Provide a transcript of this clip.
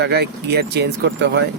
জায়গায় gear change করতে হয়।